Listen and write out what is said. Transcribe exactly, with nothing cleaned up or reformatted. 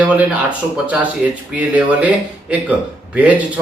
લેવલે અને આઠસો પચાસ એચપીએ લેવલે એક ભેજ.